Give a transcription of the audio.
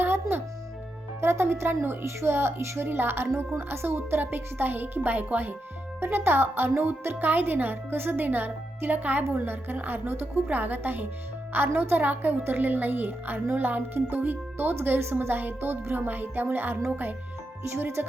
आहात ना? तर आता मित्रांनो, ईश्वरीला अर्णवकडून असं उत्तर अपेक्षित आहे की बायको आहे. पण आता अर्णव उत्तर काय देणार, कसं देणार, तिला काय बोलणार? कारण अर्णव तर खूप रागात आहे. अर्णवचा राग काय उतरलेला नाही आहे. अर्णवला आणखीन तोच गैरसमज आहे, तोच भ्रम आहे. त्यामुळे अर्णव काय ईश्वरीचं